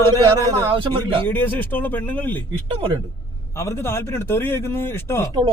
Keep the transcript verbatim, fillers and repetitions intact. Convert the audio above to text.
വേറെ ആവശ്യം വരില്ല. B D S ഇഷ്ടമുള്ള പെണ്ണുങ്ങളില്ലേ? ഇഷ്ടം പോലെ ഉണ്ട്. അവർക്ക് താല്പര്യമുണ്ട്, തെറി കേൾക്കുന്നത് ഇഷ്ടമാണ്. ഇഷ്ടമുള്ള.